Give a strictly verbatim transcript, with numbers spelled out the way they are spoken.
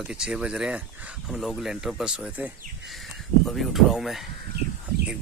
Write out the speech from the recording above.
के छः बज रहे हैं, हम लोग लेंटर पर सोए थे, तो अभी उठ रहा हूँ मैं। एक।